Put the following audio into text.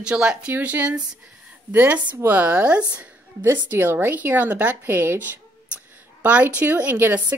Gillette Fusions. This was this deal right here on the back page. Buy two and get a